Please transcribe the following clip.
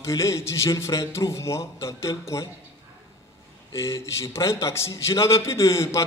Appelé et dit, jeune frère, trouve-moi dans tel coin. Et je prends un taxi. Je n'avais plus de papier.